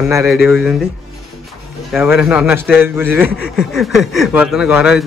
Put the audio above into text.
ନନା ରେଡ଼ି ହେଉଛନ୍ତି, ତାପରେ ନନା ଷ୍ଟେଜକୁ ଯିବେ। ବର୍ତ୍ତମାନ ଘର।